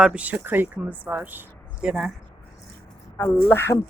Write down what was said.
Bir şakayıkımız var gene. Allah'ım.